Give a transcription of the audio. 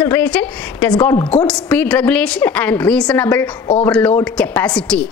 It has got good speed regulation and reasonable overload capacity.